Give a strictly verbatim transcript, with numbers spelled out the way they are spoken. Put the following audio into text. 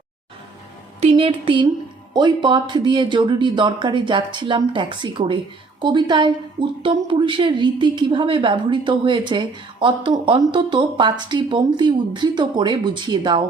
তিনের তিন, ওই পথ দিয়ে জরুরি দরকারে যাচ্ছিলাম ট্যাক্সি করে। কবিতায় উত্তম পুরুষের রীতি কিভাবে ব্যবহৃত হয়েছে অত অন্তত পাঁচটি পংক্তি উদ্ধৃত করে বুঝিয়ে দাও।